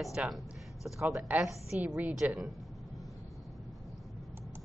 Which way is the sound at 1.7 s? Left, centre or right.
Centre.